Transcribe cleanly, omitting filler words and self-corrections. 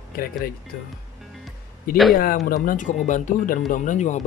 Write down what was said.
Kira-kira gitu. Jadi ya mudah-mudahan cukup ngebantu dan mudah-mudahan juga.